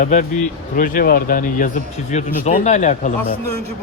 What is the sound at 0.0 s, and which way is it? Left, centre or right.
Speech, left.